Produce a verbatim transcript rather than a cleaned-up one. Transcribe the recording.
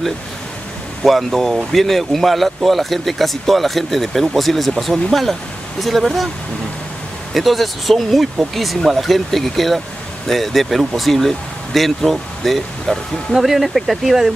Cuando viene Humala, toda la gente, casi toda la gente de Perú Posible se pasó a Humala. Esa es la verdad. Uh-huh. Entonces son muy poquísima la gente que queda de, de Perú Posible dentro de la región. ¿No habría una expectativa de un